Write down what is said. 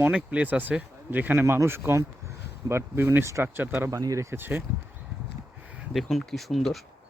অনেক প্লেস আছে যেখানে মানুষ কম, বাট বিভিন্ন স্ট্রাকচার তারা বানিয়ে রেখেছে। দেখুন কি সুন্দর।